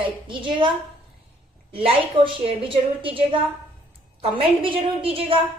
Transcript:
कीजिएगा, लाइक और शेयर भी जरूर कीजिएगा, कमेंट भी जरूर कीजिएगा।